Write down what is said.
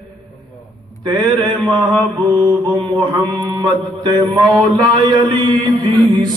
تیرے محبوب محمد تے مولا علی دی۔